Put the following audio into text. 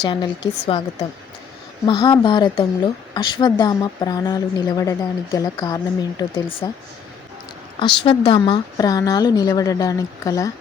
ఛానల్కి స్వాగతం. మహాభారతంలో అశ్వత్థామ ప్రాణాలు నిలబడడానికి గల కారణమేంటో తెలుసా? అశ్వత్థామ ప్రాణాలు నిలబడడానికి గల